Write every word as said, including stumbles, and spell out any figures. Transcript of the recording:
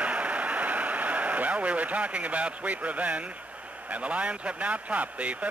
Well, we were talking about sweet revenge, and the Lions have now topped the